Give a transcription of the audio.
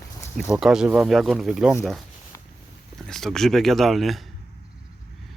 I pokażę Wam, jak on wygląda. Jest to grzybek jadalny.